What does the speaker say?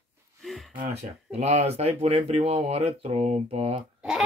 Așa. La asta îi punem prima oară trompa.